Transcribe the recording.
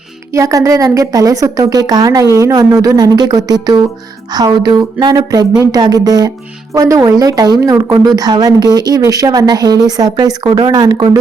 ಯಾಕಂದರೆ ನನಗೆ ತಲೆ ಸುತ್ತೋಕೆ ಕಾರಣ ಏನು ಅನ್ನೋದು ನನಗೆ ಗೊತ್ತಿತ್ತು. ಹೌದು, ನಾನು ಪ್ರೆಗ್ನೆಂಟ್ ಆಗಿದ್ದೆ. ಒಂದು ಒಳ್ಳೆ ಟೈಮ್ ನೋಡಿಕೊಂಡು ಧವನ್ಗೆ ಈ ವಿಷಯವನ್ನ ಹೇಳಿ ಸರ್ಪ್ರೈಸ್ ಕೊಡೋಣ ಅನ್ಕೊಂಡು.